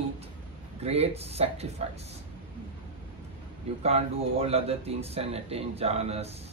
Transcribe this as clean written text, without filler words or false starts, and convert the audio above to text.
Great sacrifice. You can't do all other things and attain jhanas.